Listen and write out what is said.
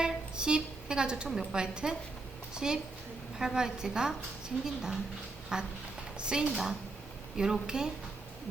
10 해가지고 총 몇 바이트? 18바이트가 생긴다. 아, 쓰인다. 요렇게.